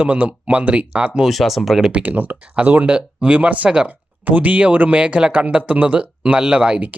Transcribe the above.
മന്ത്രി ആത്മവിശ്വാസം പ്രകടിപ്പിക്കുന്നുണ്ട്. അതുകൊണ്ട് വിമർശകർ പുതിയ ഒരു മേഖല കണ്ടെത്തുന്നത് നല്ലതായിരിക്കും.